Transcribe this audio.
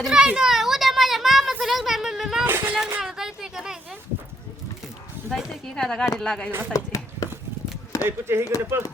उद्या माझ्या मामाचं लग्न आहे मम्मी, मामाच्या लग्नाला जायचंय का नाही ग? जायचंय की काय आता गाडीला लागायचं बसायचे. ए, कुठे हे घेऊन पळ.